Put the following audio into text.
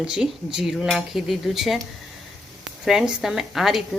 ચમચી જીરું નાખી દીધું છે. ફ્રેન્ડ્સ, તમે આ રીતના.